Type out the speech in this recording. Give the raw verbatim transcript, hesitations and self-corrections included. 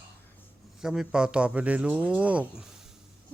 ก็ไม่เป่าต่อไปเลยลูก